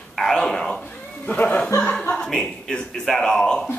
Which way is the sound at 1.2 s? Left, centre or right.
Left.